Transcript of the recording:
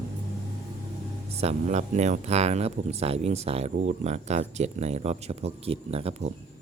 สำหรับแนวทางนะครับผมสายวิ่งสายรูดมา 97 ในรอบเฉพาะกิจนะครับผม